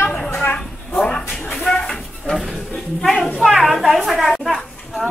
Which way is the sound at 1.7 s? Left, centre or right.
Centre.